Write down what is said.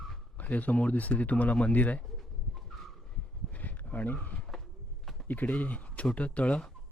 हे समोर दिसते ते तुम्हाला मंदिर आहे आणि इकडे छोटं तळं.